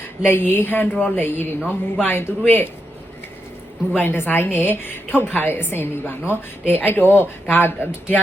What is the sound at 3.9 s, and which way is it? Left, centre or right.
A woman's voice, left.